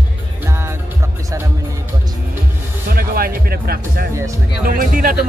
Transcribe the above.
Nag-practice namin ni Coach. So nagawa niya yung pinag-practicean? Yes, nagawa. Nung hindi na.